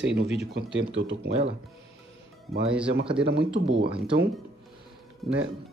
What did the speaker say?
Aí no vídeo quanto tempo que eu tô com ela, mas é uma cadeira muito boa. Então, né,